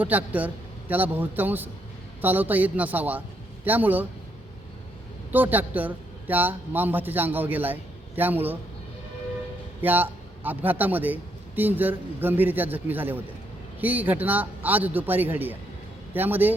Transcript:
तो ट्रॅक्टर त्याला बहुतांश चालवता येत नसावा, त्यामुळं तो ट्रॅक्टर त्या मामभाच्याच्या अंगावर गेला आहे. त्यामुळं या अपघातामध्ये 3 जण गंभीररित्या जखमी झाले होते. ही घटना आज दुपारी घडली आहे. त्यामध्ये.